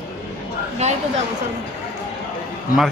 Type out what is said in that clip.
গাড়িতে যাবো, চলো।